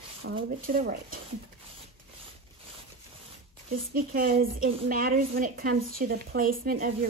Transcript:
A little bit to the right. Just because it matters when it comes to the placement of your